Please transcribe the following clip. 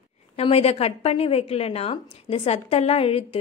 நம்ம இதை கட் பண்ணி வைக்கலன்னா இந்த சத்தெல்லாம் இழுத்து.